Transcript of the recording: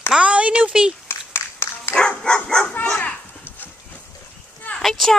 Molly Newfie. Hi, Charlie.